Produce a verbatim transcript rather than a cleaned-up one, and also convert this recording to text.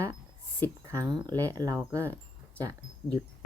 สิบครั้งและเราก็จะหยุด